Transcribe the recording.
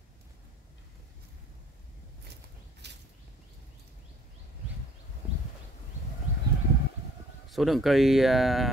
Số lượng cây.